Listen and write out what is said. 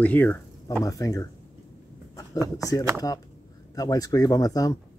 Here by my finger. See it up top? That white squiggly by my thumb?